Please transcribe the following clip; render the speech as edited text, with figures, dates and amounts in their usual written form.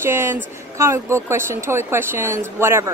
Comic book question, toy questions, whatever.